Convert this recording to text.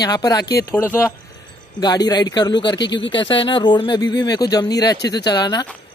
यहाँ पर आके थोड़ा सा गाड़ी राइड कर लूँ करके, क्योंकि कैसा है ना, रोड में अभी भी मेरे को जम नहीं रहा है अच्छे से चलाना।